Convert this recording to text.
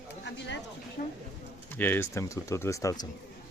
A bilet, przepraszam? Ja jestem tu to wystawcą.